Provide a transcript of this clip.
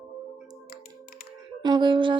Mogę już.